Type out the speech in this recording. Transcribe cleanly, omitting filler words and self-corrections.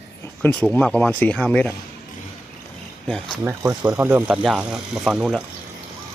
ขึ้นสูงมากประมาณ4-5 เมตรอ่ะ เนี่ยเห็นไหมคนสวนเขาเริ่มตัดหญ้าแล้วมาฝั่งนู้นแล้ว